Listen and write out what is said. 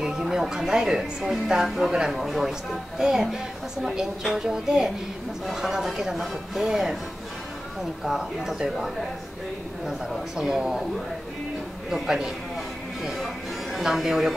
いう夢を叶える、そういったプログラムを用意していて、その延長上で、その花だけじゃなくて、何か、例えばなんだろう、そのどっかに、ね、南米を旅行。